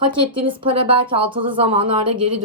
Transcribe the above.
Hak ettiğiniz para belki altılı zamanlarda geri